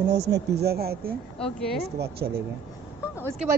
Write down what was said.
उसमें पिज़्ज़ा खाए थे। ओके। उसके बाद चले गए। उसके बाद।